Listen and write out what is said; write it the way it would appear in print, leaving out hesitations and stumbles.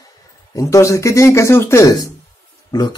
Entonces, ¿qué tienen que hacer ustedes? Los que